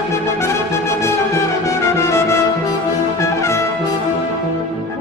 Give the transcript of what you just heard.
(no speech)